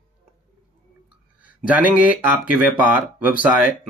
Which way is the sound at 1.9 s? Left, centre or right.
Centre.